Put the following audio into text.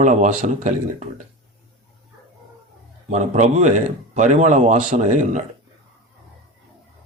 వాసన కలిగినటువంటి మన ప్రభువే పరిమళ వాసన అయి ఉన్నాడు.